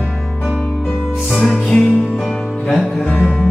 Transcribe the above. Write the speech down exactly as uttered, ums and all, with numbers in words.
好きだから。